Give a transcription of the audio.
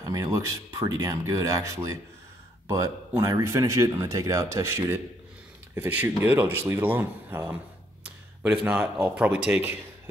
I mean, it looks pretty damn good actually, but when I refinish it, I'm gonna take it out, test shoot it. If it's shooting good, I'll just leave it alone. But if not, I'll probably take